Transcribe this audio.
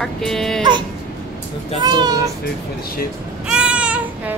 Barking. We've got all the food for the ship. Okay.